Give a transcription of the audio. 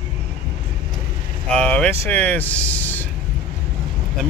A veces la